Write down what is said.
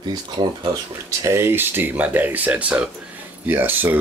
These corn puffs were tasty. My daddy said so. Yeah, so.